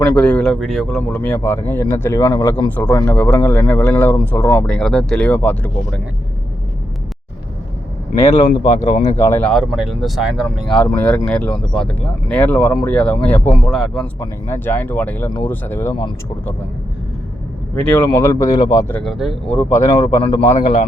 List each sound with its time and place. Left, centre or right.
0.1 s speech: centre
8.3 s speech: left
9.2 s speech: centre
17.7 s speech: centre